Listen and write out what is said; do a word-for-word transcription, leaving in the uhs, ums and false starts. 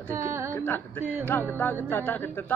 मत।